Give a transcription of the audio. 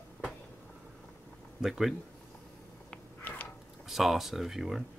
Liquid. Sauce, if you were.